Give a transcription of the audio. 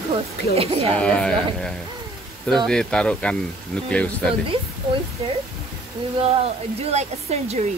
Close. Close. Yeah, Ah, ya. Terus ditaruhkan nukleus tadi. So this oyster, we will do like a surgery.